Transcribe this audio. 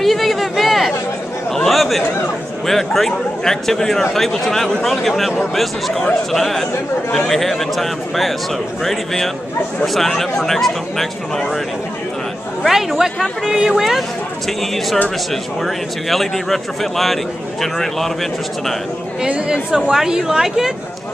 What do you think of the event? I love it. We had great activity at our table tonight. We've probably given out more business cards tonight than we have in times past. So great event. We're signing up for next one already tonight. Great. And what company are you with? TEU Services. We're into LED retrofit lighting. Generated a lot of interest tonight. And so why do you like it?